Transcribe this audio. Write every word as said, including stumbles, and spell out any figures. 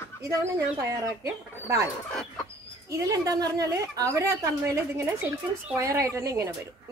ഇതാണ് ഞാൻ തയ്യാറാക്കിയ ബാഗ്. ഇതിലെന്താന്ന് പറഞ്ഞാൽ അവരെ തന്നതിൽ ഇതിങ്ങനെ ശരിക്കും സ്ക്വയർ ആയിട്ട് തന്നെ ഇങ്ങനെ വരും.